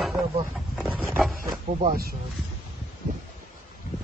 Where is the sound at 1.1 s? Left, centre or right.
Centre.